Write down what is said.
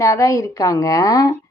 தான் இருக்காங்க.